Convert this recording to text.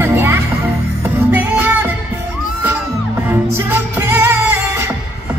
내 안에 만족해.